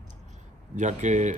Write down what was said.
Ya que